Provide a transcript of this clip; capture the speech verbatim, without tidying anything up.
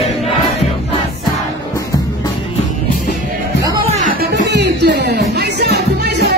Vamos lá, tá bonito. Mais alto, mais alto.